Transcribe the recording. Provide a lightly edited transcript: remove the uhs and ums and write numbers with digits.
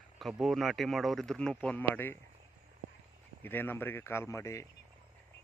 ಕಬ್ಬು ನಾಟಿ ಮಾಡೋರಿದ್ರೂ ಫೋನ್ ಮಾಡಿ, ಇದೇ ನಂಬರಿಗೆ ಕಾಲ್ ಮಾಡಿ.